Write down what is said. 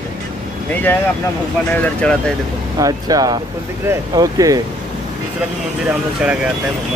नहीं जाएगा, अपना भगवान है, इधर चढ़ाता है देखो। अच्छा। फूल दिख रहे हैं? ओके। दूसरा भी मंदिर है, हम लोग चढ़ा के आता है।